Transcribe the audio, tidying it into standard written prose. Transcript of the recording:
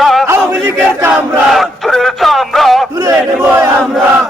আওয়ামী লীগের চামড়া। চোরের চামড়া তুলে নেব আমরা।